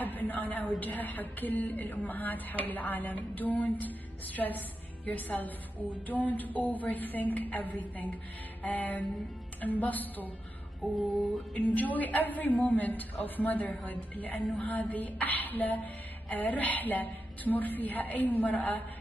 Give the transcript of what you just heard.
أحب إنه أنا أوجهها حق كل الأمهات حول العالم: don't stress yourself و don't overthink everything. انبسطوا و enjoy every moment of motherhood، لأنه هذه أحلى رحلة تمر فيها أي مرأة.